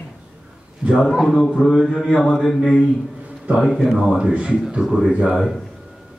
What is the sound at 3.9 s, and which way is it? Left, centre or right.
Speech, centre.